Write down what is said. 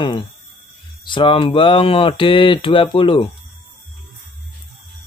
Srombong OD 20.